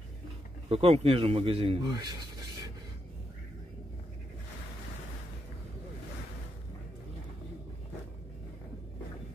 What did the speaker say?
В каком книжном магазине? Ой, сейчас, подожди.